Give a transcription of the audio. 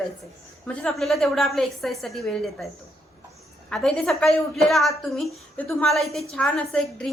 म्हणजेच आपल्याला तेवढा आपल्या एक्सरसाइजसाठी वेळ देता येतो. आता इथे सकाळी उठलेला आहात तुम्ही, तर तुम्हाला इथे छान असं एक ड्रिंक.